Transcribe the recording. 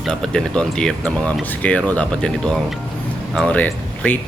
Dapat ganito ang TF ng mga musikero, dapat ganito ang rate.